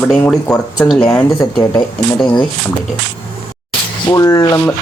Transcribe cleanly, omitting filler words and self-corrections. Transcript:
ഇവിടെയും കൂടി കുറച്ചൊന്ന് ലാൻഡ് സെറ്റ് ചെയ്യട്ടെ, എന്നിട്ട് നിങ്ങൾക്ക് അപ്ഡേറ്റ് ചെയ്യാം. ഫുള്ളും.